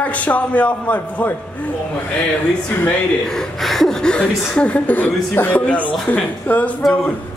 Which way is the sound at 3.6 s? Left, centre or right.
Centre.